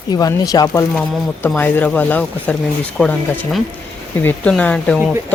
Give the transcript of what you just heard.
ఇవన్నీ చేపలు మామ మొత్తం హైదరాబాద్లో ఒకసారి మేము తీసుకోవడానికి వచ్చినాం. ఇవి ఎట్టున్నాయంటే మొత్తం.